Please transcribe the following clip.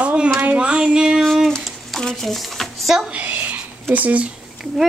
All my wine now. Okay. So, this is.